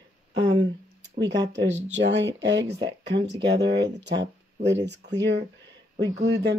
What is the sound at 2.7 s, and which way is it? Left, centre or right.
Speech, centre.